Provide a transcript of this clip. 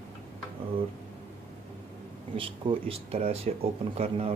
और इसको इस तरह से ओपन करना।